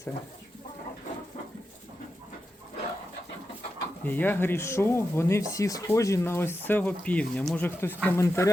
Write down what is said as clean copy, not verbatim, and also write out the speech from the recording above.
І я грішу, вони всі схожі на ось цього півня. Може, хтось в коментарях.